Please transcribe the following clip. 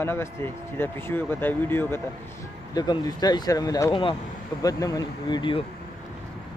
وانه غستې چې دا پیشو یې وکته، ویډیو وکته. د کوم دوستای سره ملاوم، که بد نه مني په ویډیو.